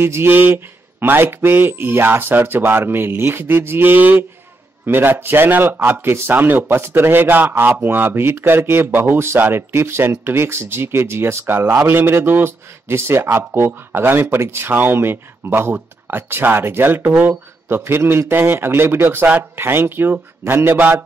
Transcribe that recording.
दीजिए माइक पे या सर्च बार में लिख दीजिए, मेरा चैनल आपके सामने उपस्थित रहेगा। आप वहां विजिट करके बहुत सारे tips and tricks GK GS का लाभ लें मेरे दोस्त, जिससे आपको आगामी परीक्षाओं में बहुत अच्छा रिजल्ट हो। तो फिर मिलते हैं अगले वीडियो के साथ। Thank you, धन्यवाद।